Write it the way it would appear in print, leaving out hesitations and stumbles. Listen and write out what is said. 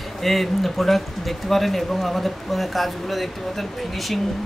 এই প্রোডাক্ট দেখতে পারেন এবং আমাদের কাজগুলো দেখতে পারেন, ফিনিশিং।